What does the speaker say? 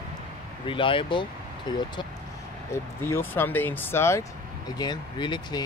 Reliable Toyota. A view from the inside, again, really clean.